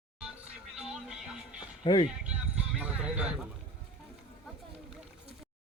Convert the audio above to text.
ఏయ్.